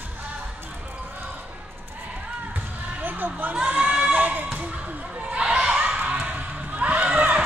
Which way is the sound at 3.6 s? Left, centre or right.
Right.